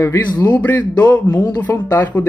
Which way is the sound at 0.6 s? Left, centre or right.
Left.